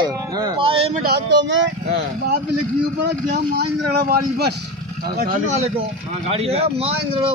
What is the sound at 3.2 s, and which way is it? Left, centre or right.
A man's voice, right.